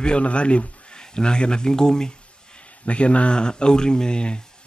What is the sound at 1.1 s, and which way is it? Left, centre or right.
Speech, left.